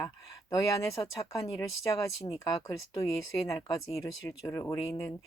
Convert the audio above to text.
너희 안에서 착한 일을 시작하신 이가 그리스도 예수의 날까지 이루실 줄을 우리는